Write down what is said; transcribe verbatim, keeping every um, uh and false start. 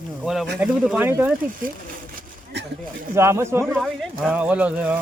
એટલું બધું પાણી તો નથી જ તે. જો આ મસવો. હા, ઓલો છે.